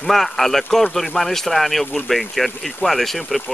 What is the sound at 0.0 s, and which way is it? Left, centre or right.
Speech, centre.